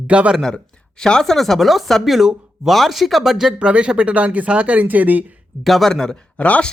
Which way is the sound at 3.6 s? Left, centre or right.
Right.